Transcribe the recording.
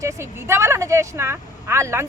చేసి విధవలను చేసిన ఆ.